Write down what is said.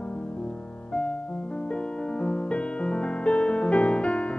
(no speech)